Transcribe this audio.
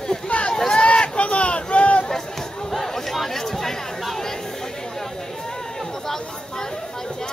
Come on, Red!